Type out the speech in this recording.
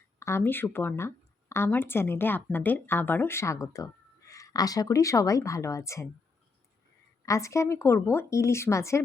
আমি সুপর্ণা, আমার চ্যানেলে আপনাদের আবারও স্বাগত। আশা করি সবাই ভালো আছেন। আজকে আমি করব ইলিশ মাছের।